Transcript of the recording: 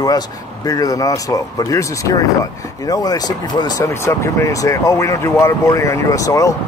U.S., bigger than Oslo. But here's the scary thought. You know when they sit before the Senate subcommittee and say, oh, we don't do waterboarding on U.S. soil?